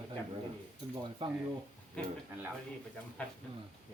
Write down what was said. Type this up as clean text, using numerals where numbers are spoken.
เพิ่นบอกให้ฟังอยู่ นั่นแหละ ประจำวัด